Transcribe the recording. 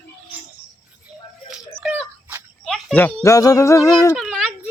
যাও যাও যাও যাও, যাও, যাও। মাছ।